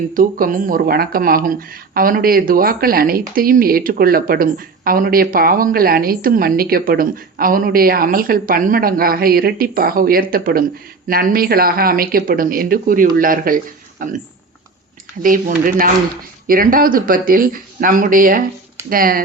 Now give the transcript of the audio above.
தூக்கமும் ஒரு வணக்கமாகும். அவனுடைய துவாக்கள் அனைத்தையும் ஏற்றுக்கொள்ளப்படும். அவனுடைய பாவங்கள் அனைத்தும் மன்னிக்கப்படும். அவனுடைய அமல்கள் பன்மடங்காக இரட்டிப்பாக உயர்த்தப்படும், நன்மைகளாக அமைக்கப்படும் என்று கூறியுள்ளார்கள். அதே போன்று நாம் இரண்டாவது பத்தில் நம்முடைய